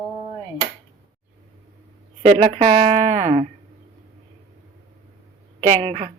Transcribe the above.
ย เสร็จแล้วค่ะ แกงผัก